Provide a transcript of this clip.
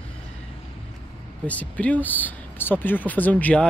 Com esse Prius. O pessoal pediu para fazer um diário.